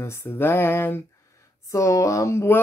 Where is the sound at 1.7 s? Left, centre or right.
Left.